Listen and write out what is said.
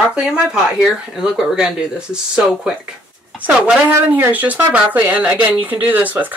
Broccoli in my pot here, and look what we're going to do. This is so quick. So what I have in here is just my broccoli, and again, you can do this with